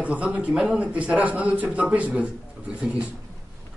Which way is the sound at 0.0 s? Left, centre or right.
Centre.